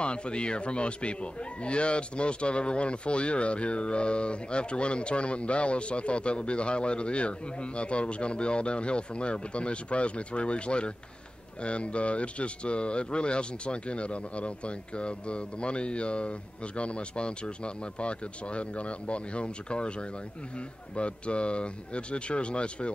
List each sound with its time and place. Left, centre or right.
0.0 s speech: left